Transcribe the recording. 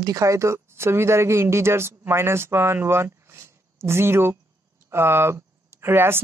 दिखाए तो सभी तरह के integers -1, 1, 0,